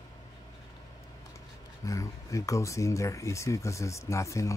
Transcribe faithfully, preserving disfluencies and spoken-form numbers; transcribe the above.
Now it goes in there easy because there's nothing.